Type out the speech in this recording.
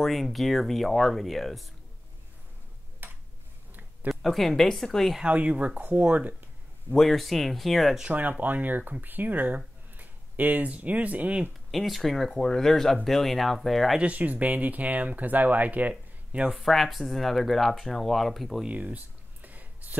Recording GearVR videos. Okay, and basically how you record what you're seeing here that's showing up on your computer is use any screen recorder. There's a billion out there. I just use Bandicam because I like it. You know, Fraps is another good option a lot of people use.